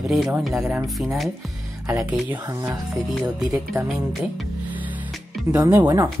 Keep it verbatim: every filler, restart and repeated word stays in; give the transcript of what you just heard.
Febrero en la gran final a la que ellos han accedido directamente, donde, bueno,